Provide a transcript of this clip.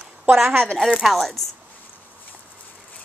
What I have in other palettes.